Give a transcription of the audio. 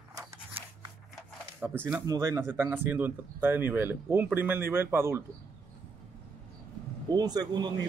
Las piscinas modernas se están haciendo en tres niveles. Un primer nivel para adultos. Un segundo nivel.